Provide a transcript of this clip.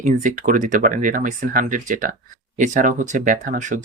Inject করে দিতে পারেন, রেনামাইসিন 100 যেটা। এছাড়াও হচ্ছে ব্যথানাশক।